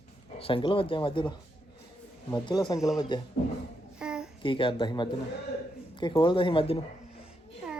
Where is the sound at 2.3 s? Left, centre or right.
Centre.